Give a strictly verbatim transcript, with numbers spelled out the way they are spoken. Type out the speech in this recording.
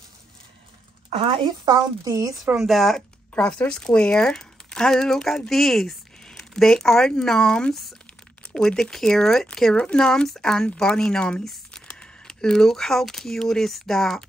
I found these from the Crafter Square. And look at these. They are gnomes with the carrot, carrot gnomes and bunny gnomes. Look how cute is that.